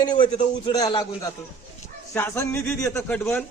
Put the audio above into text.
होते तर उचडायला लागून जातो. शासन निधी देतं कटबन.